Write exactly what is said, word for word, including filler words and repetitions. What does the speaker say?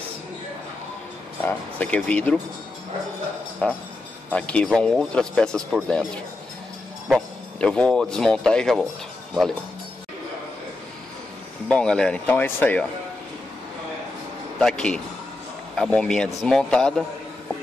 Tá? Isso aqui é vidro, tá? Aqui vão outras peças por dentro. Bom, eu vou desmontar e já volto. Valeu. Bom, galera, então é isso aí, ó. Tá aqui a bombinha desmontada.